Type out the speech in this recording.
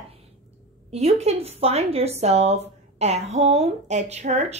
You can find yourself at home, at church,